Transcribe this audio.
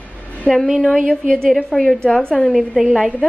Let me know if you did it for your dogs and if they like them.